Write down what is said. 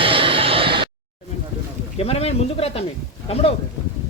Cameraman ముందుకు రా తమ్మి, తమ్ముడు.